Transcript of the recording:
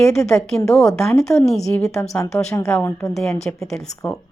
ఏది దక్కిందో దానితో నీ జీవితం సంతోషంగా ఉంటుంది అని చెప్పి తెలుసుకో.